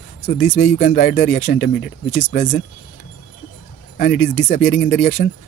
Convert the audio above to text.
So this way you can write the reaction intermediate which is present and it is disappearing in the reaction.